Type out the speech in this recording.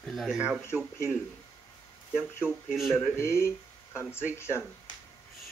គេហៅ pupil អញ្ចឹង pupillary constriction។